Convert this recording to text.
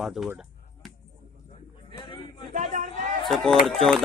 Bhadgarh। Score 14।